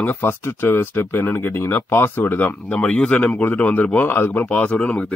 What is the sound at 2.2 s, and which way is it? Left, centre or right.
Speech, left.